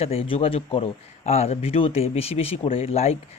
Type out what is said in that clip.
সাথে যোগাযোগ করো। আর ভিডিওতে বেশি বেশি করে লাইক।